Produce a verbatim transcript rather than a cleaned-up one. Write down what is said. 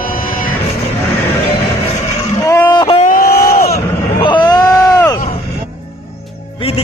ओहो!